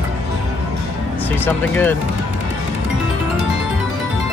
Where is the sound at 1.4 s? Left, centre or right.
Centre.